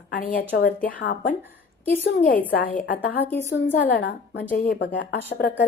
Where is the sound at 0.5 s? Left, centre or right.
Left.